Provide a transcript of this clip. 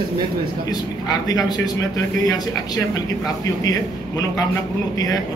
महत्व है इसका? इस आरती का विशेष महत्व है कि यहाँ से अक्षय फल की प्राप्ति होती है, मनोकामना पूर्ण होती है।